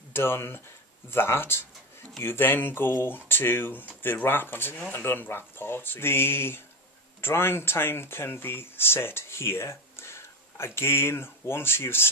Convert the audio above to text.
Done that, you then go to the wrap and unwrap part. The drying time can be set here. Again, once you've